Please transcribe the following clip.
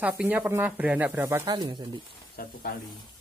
Sapinya pernah beranak berapa kali, Mas Andi? Satu kali.